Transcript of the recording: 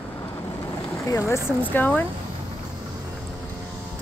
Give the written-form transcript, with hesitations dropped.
The alyssum's going.